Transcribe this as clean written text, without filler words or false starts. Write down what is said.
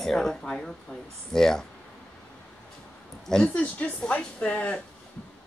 Here. Got a fireplace. Yeah. And this is just like that.